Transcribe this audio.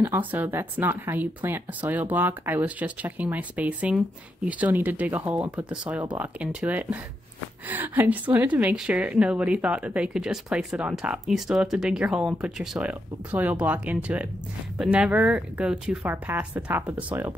And also, that's not how you plant a soil block. I was just checking my spacing. You still need to dig a hole and put the soil block into it. I just wanted to make sure nobody thought that they could just place it on top. You still have to dig your hole and put your soil block into it, but never go too far past the top of the soil.